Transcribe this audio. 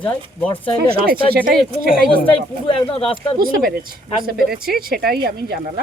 যায় বর্ষা এলে রাস্তায় যে কোনো অবস্থায় পুরো একদম রাস্তার বুঝতে পেরেছি, সেটাই আমি জানালাম।